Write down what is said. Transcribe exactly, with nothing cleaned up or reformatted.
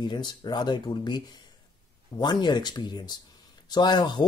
Rather, it will be one year experience. So I hope.